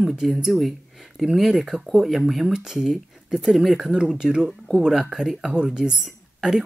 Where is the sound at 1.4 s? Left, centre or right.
Centre.